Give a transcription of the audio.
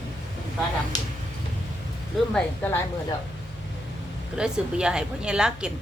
ปลาดำลืมไปก็หลายมื้อแล้ว ก็เลยซื้อเบียร์ให้พ่อใหญ่ลากิน